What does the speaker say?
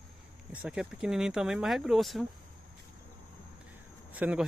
Isso aqui é pequenininho também, mas é grosso, viu? Você não gosta?